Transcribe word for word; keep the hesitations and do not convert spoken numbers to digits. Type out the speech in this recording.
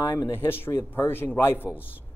In the history of Pershing rifles.